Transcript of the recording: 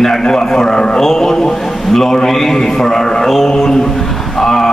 Ginagawa for our own glory, for our own